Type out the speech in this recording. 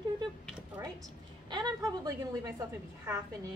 All right, and I'm probably gonna leave myself maybe half an